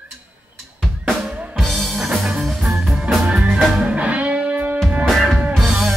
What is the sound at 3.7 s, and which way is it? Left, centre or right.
Music, right.